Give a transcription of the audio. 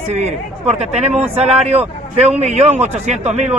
Recibir, porque tenemos un salario de 1.800.000.